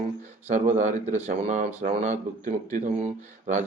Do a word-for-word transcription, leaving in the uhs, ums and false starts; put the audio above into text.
సర్వదారిద్ర్యశమనాం శ్రవణాద్ భుక్తిముక్తిదం. రాజ.